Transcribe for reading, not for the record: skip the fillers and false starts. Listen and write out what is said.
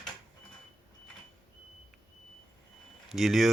Geliyor.